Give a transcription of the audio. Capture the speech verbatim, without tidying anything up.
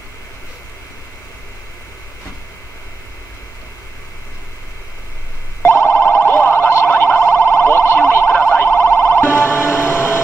ドアが閉まります。ご注意ください。